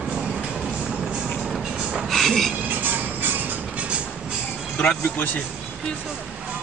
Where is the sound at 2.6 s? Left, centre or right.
Right.